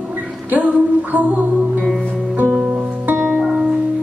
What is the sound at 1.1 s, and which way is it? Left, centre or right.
Music, right.